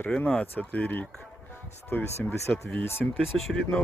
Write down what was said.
13 рік, 188 тисяч рідного.